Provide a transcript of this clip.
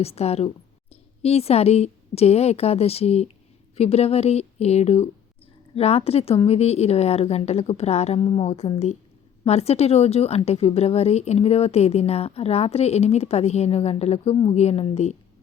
పిలుస్తారు. ఈసారి జయ ఏకాదశి ఫిబ్రవరి 7 రాత్రి 9:26 గంటలకు ప్రారంభమవుతుంది. మరుసటి రోజు అంటే ఫిబ్రవరి 8వ తేదీన రాత్రి 8:15 గంటలకు ముగియనుంది.